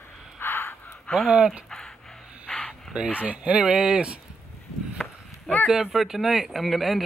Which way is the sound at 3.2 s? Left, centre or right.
Right.